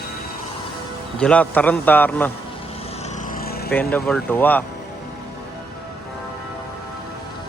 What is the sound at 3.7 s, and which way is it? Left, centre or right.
Speech, centre.